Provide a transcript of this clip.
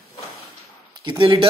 कितने लीटर?